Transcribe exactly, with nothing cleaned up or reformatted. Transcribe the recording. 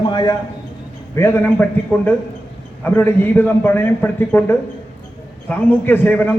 മായ വേതനം പറ്റിക്കൊണ്ട്, അവരുടെ ജീവിതം പണയപ്പെടുത്തിക്കൊണ്ട് സാമൂഹ്യ സേവനം.